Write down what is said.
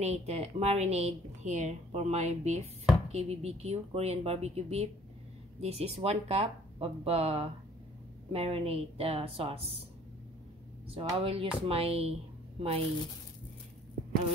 Marinade here for my beef, KBBQ, Korean barbecue beef. This is 1 cup of marinade sauce. So I will use my